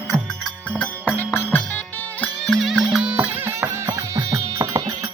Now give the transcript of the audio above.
(no speech)